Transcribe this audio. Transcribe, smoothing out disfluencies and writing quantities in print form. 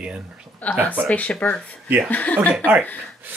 or something. Spaceship Earth. Yeah. Okay. All right.